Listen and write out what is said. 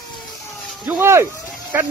Dung ơi.